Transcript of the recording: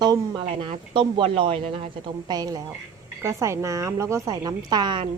ต้มอะไรนะ ต้มบัวลอยแล้วนะคะ จะต้มแป้งแล้ว ก็ใส่น้ำแล้วก็ใส่น้ำตาล